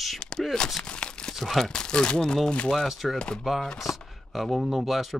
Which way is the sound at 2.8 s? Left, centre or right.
Centre.